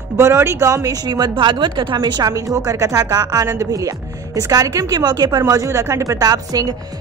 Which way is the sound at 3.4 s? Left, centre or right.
Right.